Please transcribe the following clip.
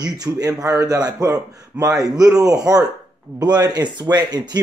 YouTube empire that I put my literal heart, blood, and sweat and tears.